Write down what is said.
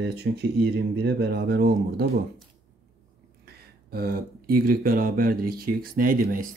Çünki 21-ə bərabər olmur da bu. Y bərabərdir 2x. Nəyi demək istəyirəm?